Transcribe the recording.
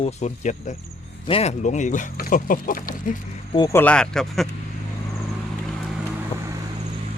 07เด้อ แน่หลงอีกแล้ว ปูโคราชครับ